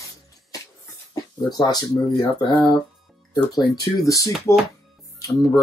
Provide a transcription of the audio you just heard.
The classic movie you have to have. Airplane 2, the sequel. I remember